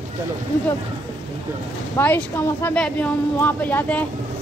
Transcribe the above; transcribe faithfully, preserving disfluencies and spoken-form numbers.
चलो, क्योंकि बारिश का मौसम है, अभी हम वहाँ पे जाते हैं।